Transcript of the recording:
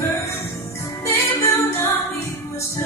They will not be washed.